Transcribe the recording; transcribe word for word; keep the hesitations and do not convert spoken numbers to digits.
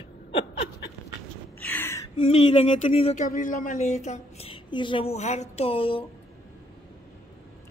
Miren, he tenido que abrir la maleta y rebujar todo.